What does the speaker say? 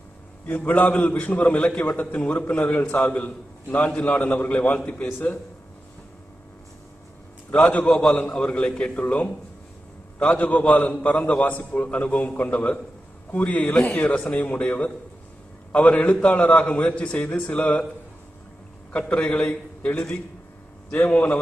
இவ்விழாவில் விஷ்ணுபுரம் இலக்கிய வட்டத்தின் உறுப்பினர்கள் சார்பில் நாஞ்சில் நாடன் அவர்களை வாழ்த்தி பேச ராஜகோபாலன் அவர்களை கேட்டுள்ளோம். ராஜகோபாலன் பரந்த வாசிப்பு அனுபவம் கொண்டவர், கூறிய இலக்கிய ரசனையும் உடையவர். அவர் எழுத்தாளராக முயற்சி செய்து சில கட்டுரைகளை எழுதி ஜெயமோகன்.